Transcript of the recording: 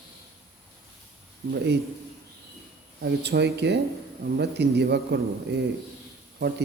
আমরা এই আগে 6কে আমরা 3 দিয়ে ভাগ করব, এই হর।